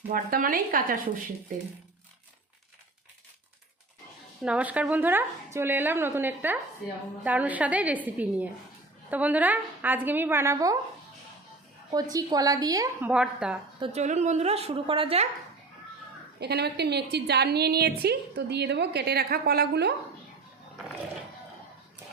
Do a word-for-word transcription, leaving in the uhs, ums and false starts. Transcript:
ভর্তা মানেই কাঁচা সর্ষের তেল। নমস্কার বন্ধুরা, চলে এলাম নতুন একটা দারুণ স্বাদের রেসিপি নিয়ে। তো বন্ধুরা, আজকে আমি বানাবো কচি কলা দিয়ে ভর্তা। তো চলুন বন্ধুরা, শুরু করা যাক। এখানে আমি একটি মিক্সির জার নিয়ে নিয়েছি। তো দিয়ে দেবো কেটে রাখা কলাগুলো।